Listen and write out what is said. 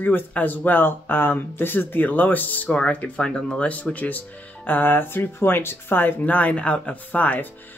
Agree with as well. This is the lowest score I could find on the list, which is 3.59 out of 5.